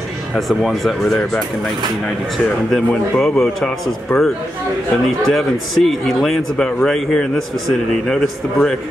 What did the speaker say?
as the ones that were there back in 1992. And then when Bobo tosses Bert beneath Devin's seat, he lands about right here in this vicinity. Notice the brick.